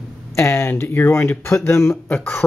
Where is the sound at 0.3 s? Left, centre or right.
Left.